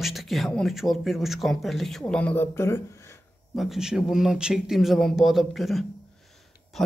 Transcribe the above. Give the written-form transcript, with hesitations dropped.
Ya 12 volt 1.5 amperlik olan adaptörü. Bakın şimdi bundan çektiğim zaman bu adaptörü.